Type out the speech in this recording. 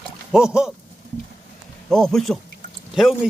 어허, 벌써 대형이.